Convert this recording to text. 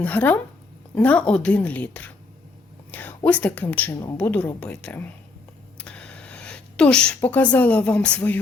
Грам на 1 літр. Ось таким чином буду робити. Тож, показала вам свою.